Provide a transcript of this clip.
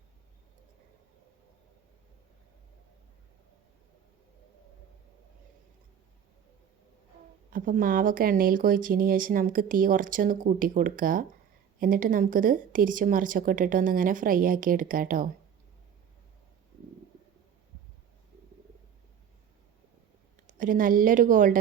അപ്പം മാവൊക്കെ എണ്ണയിൽ കൊഴിച്ചതിന് ശേഷം നമുക്ക് തീ കുറച്ചൊന്ന് കൂട്ടി കൊടുക്കുക. എന്നിട്ട് നമുക്കിത് തിരിച്ചും മറിച്ചൊക്കെ ഇട്ടിട്ടൊന്നിങ്ങനെ ഫ്രൈ ആക്കി എടുക്കാം കേട്ടോ. ഒരു നല്ലൊരു ഗോൾഡൻ